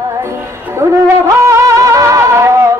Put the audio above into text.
তুলু আবার।